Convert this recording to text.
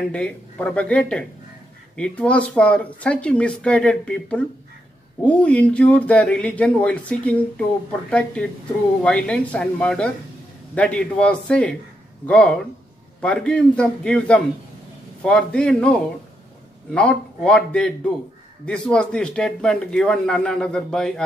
And propagated. It was for such misguided people who injure the religion while seeking to protect it through violence and murder that it was said, God, forgive them, give them, for they know not what they do. This was the statement given none another by